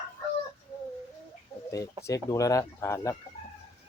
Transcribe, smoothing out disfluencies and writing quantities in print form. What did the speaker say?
เตะเช็คดูแล้วนะผ่านแล้ว